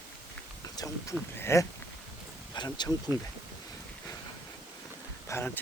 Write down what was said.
청풍배, 바람 청풍배. 바람.